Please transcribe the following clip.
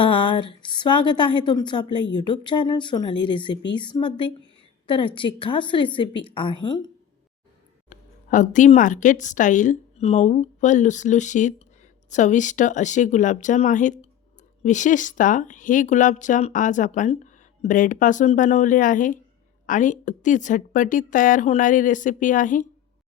स्वागत आहे तुमचं आपल्या यूट्यूब चॅनल सोनाली रेसिपीजमध्ये. तर आजची खास रेसिपी आहे अगदी मार्केट स्टाईल मऊ व लुसलुशीत चविष्ट असे गुलाबजाम आहेत. विशेषतः हे गुलाबजाम आज आपण ब्रेडपासून बनवले आहे आणि अगदी झटपटीत तयार होणारी रेसिपी आहे.